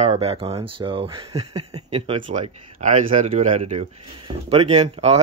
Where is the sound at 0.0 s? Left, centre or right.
Right.